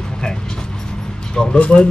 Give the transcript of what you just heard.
Khách hàng. Còn đối với